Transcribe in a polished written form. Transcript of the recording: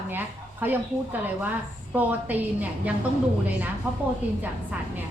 เนี้ยเขายังพูดกันเลยว่าโปรตีนเนี่ยยังต้องดูเลยนะ เพราะโปรตีนจากสัตว์เนี่ย